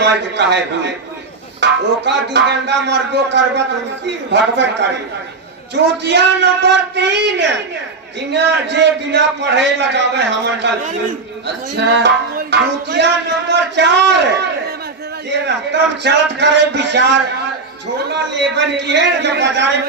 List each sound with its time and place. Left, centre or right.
1.6 s music: right
6.0 s music: right